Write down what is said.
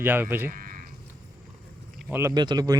જ આવે પછી. ઓલા બે તો લગભગ.